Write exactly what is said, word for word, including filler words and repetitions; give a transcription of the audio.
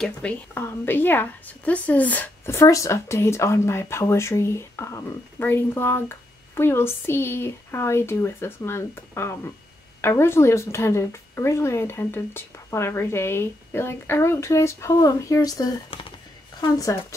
Give me. Um, but yeah, so this is the first update on my poetry um, writing blog. We will see how I do with this month. Um, originally it was intended, originally I intended to pop on every day, be like, I wrote today's poem, here's the concept.